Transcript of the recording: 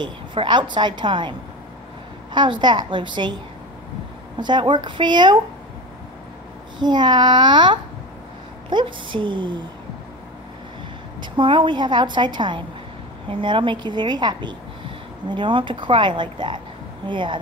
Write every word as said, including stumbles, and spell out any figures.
For outside time. How's that, Lucy? Does that work for you? Yeah. Lucy. Tomorrow we have outside time, and that'll make you very happy. And you don't have to cry like that. Yeah.